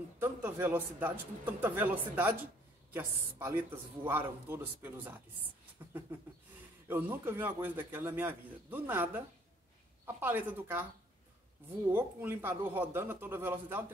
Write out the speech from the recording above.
Com tanta velocidade, com tanta velocidade, que as paletas voaram todas pelos ares. Eu nunca vi uma coisa daquela na minha vida. Do nada, a paleta do carro voou com o limpador rodando a toda velocidade.